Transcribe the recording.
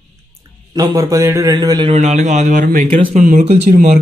November 17, 2024 ఆదివారం. ఈరోజు మనం ములకలచెరువు.